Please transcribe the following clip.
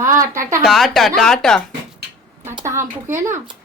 Tata. Tata tata. একটা হাম্পু খেয়ে না।